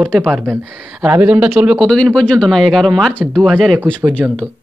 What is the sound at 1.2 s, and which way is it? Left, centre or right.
Speech, right.